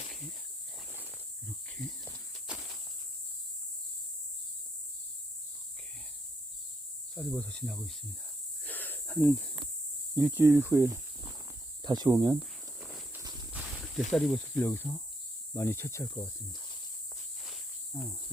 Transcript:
이렇게, 이렇게, 이렇게 싸리버섯이 나고 있습니다. 한 일주일 후에 다시 오면 그때 싸리버섯을 여기서 많이 채취할 것 같습니다.